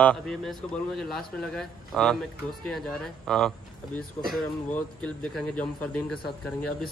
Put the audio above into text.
अभी मैं इसको बोलूंगा कि लास्ट में लगाए। हम एक दोस्त के यहाँ जा रहे हैं। हाँ। अभी इसको फिर हम वो क्लिप दिखाएंगे जो हम फरदीन के साथ करेंगे। अभी।